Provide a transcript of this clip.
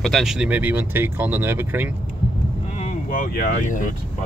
Potentially maybe even take on the Nürburgring. Well, yeah, you could, but